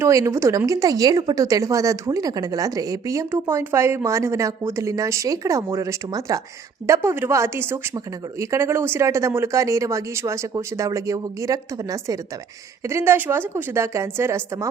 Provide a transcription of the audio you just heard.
ಎನ್ನುವುದು ನಮಗಿಂತ 7 ಪಟ್ಟು ತೆಳುವಾದ ಧೂಳಿನ ಕಣಗಳಾದರೆ PM 2.5 ಮಾನವನ ಕೂದಲಿನ 3%ರಷ್ಟು ಮಾತ್ರ ದಪ್ಪವಿರುವ ಅತಿ ಸೂಕ್ಷ್ಮ ಕಣಗಳು. ಈ ಕಣಗಳು ಉಸಿರಾಟದ ಮೂಲಕ ನೇರವಾಗಿ ಶ್ವಾಸಕೋಶದ ಒಳಗೆ ಹೋಗಿ ರಕ್ತವನ್ನ ಸೇರುತ್ತವೆ. ಇದರಿಂದ ಶ್ವಾಸಕೋಶದ ಕ್ಯಾನ್ಸರ್, ಅಸ್ತಮಾ.